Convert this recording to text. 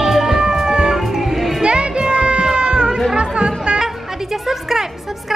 Dadah, Rosotan. Adija subscribe.